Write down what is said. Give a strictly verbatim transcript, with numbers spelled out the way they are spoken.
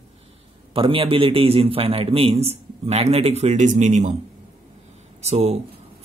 Permeability is infinite means magnetic field is minimum. So